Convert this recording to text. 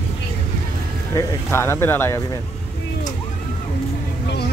เอ๊ะขานั้นเป็นอะไรอะพี่เมน?